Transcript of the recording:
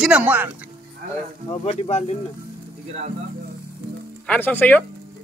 किन म बट्टी बाल्दिनु न। खान सक्छ यो?